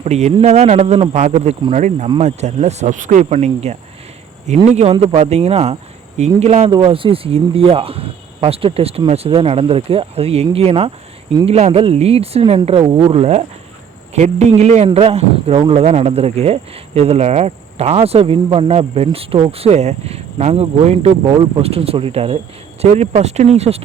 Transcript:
அப்படி என்ன தான் நடந்ததுன்னு பார்க்குறதுக்கு முன்னாடி நம்ம சேனலை சப்ஸ்கிரைப் பண்ணிங்க. இன்றைக்கி வந்து பார்த்தீங்கன்னா England versus India first test match தான் நடந்திருக்கு. அது எங்கேனா இங்கிலாந்தில் லீட்ஸுன்னு என்ற ஊரில் ஹெட்டிங்லே என்ற கிரவுண்டில் தான் நடந்திருக்கு. இதில் டாஸை வின் பண்ண பென் ஸ்டோக்ஸு நாங்கள் going to Pavul ஃபஸ்ட்டுன்னு சொல்லிட்டாரு. சரி, ஃபஸ்ட் இன்னிங்ஸை.